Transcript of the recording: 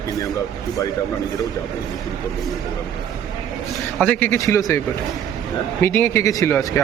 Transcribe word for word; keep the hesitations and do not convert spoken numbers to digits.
কিনে আমরা কিছু বাড়িতে আমরা নিজেরাও যাবো, মিছিল করবো প্রোগ্রাম। আচ্ছা, কে কে ছিল সেই হ্যাঁ? মিটিংয়ে কে কে ছিল আজকে?